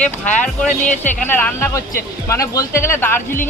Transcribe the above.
Fire করে নিয়ে এসে এখানে রান্না করছে। মানে বলতে গেলে দার্জিলিং।